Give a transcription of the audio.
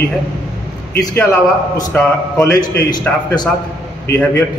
है। इसके अलावा उसका कॉलेज के स्टाफ के साथ बिहेवियर।